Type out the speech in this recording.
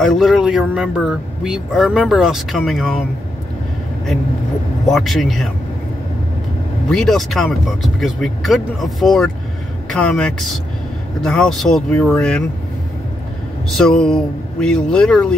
I literally remember us coming home and watching him read us comic books because we couldn't afford comics in the household we were in. So we literally